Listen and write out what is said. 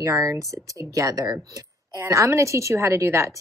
Yarns together. And I'm going to teach you how to do that.